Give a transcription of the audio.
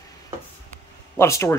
A lot of storage.